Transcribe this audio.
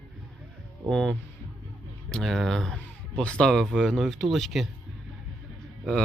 О, поставив нові втулочки.